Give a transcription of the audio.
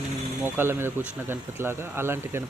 మోకాళ్ళ మీద కూర్చున్న గణపతి లాగా అలాంటి గణపతి.